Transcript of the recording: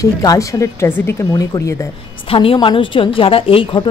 সেই গাইসালের ট্র্যাজেডিকে মনে করিয়ে দেয়। স্থানীয় মানুষজন যারা এই ঘটনা